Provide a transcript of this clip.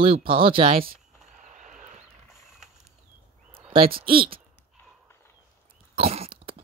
Apologize. Let's eat.